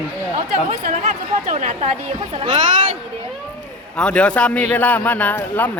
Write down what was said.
เอาเจ้าโอ้ยสารคามเฉพาะเจ้าหน้าตาดีคนสารคามหน้าตาดีเด้ เอาเดี๋ยวซ้ำมีเวลามานะล่ำ